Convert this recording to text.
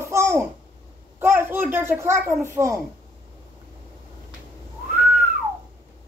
Phone. Guys, look, there's a crack on the phone.